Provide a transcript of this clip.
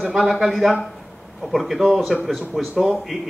De mala calidad o porque no se presupuestó y